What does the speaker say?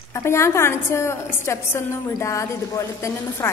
അപ്പം ഞാൻ കാണിച്ച സ്റ്റെപ്സ് ഒന്നും വിടാതെ ഇതുപോലെ തന്നെ ഒന്ന് ഫ്രൈ.